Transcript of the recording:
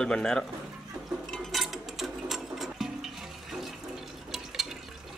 மணி நேரம்.